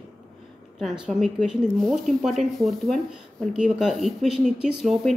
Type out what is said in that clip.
Transform equation is most important. Fourth one, మనకి ఒక equation ఇచ్చి స్లోప్.